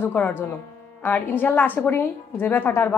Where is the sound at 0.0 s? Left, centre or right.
Left.